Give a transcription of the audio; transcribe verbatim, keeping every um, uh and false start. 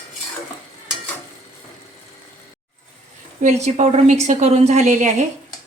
वेलची powder mix करून झालेली आहे.